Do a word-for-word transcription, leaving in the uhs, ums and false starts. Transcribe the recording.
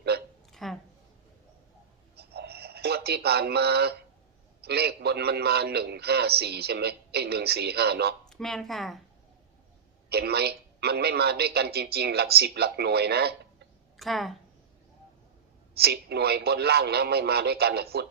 นะ ค่ะ งวดที่ผ่านมาเลขบนมันมาหนึ่งห้าสี่ใช่ไหมเอ้ยหนึ่งสี่ห้าเนาะ แม่นค่ะ เห็นไหม มันไม่มาด้วยกันจริง ๆ หลักสิบหลักหน่วยนะ ค่ะ สิบหน่วยบนล่างนะ ไม่มาด้วยกันนะพูด